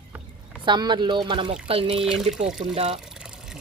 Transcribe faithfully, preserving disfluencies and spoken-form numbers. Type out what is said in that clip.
సమ్మర్లో మన మొక్కల్ని ఎండిపోకుండా.